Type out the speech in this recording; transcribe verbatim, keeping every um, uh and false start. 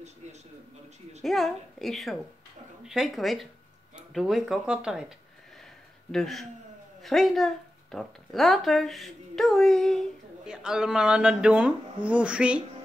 Ja, is zo. Zeker weten. Doe ik ook altijd. Dus, vrienden, tot later. Doei. Je allemaal aan het doen, Woefie.